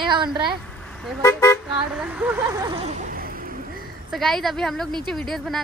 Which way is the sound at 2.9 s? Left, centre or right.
Right.